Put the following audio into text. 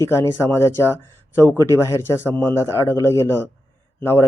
आणि समाजाच्या चौकटीबाहेरच्या संबंधात अडकलं गेलं. नवरा.